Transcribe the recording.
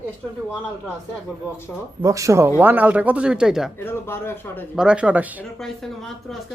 S21 ultra আছে, একবার box সহ। বক্স সহ ওয়ান আলট্রা, কত জিবিটা এটা? এটা হলো 12 128। 12 128। এটার প্রাইস থাকে মাত্র আজকে।